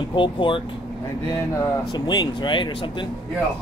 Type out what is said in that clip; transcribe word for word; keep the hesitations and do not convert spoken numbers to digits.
Pulled pork. And then uh, some wings, right, or something? Yeah.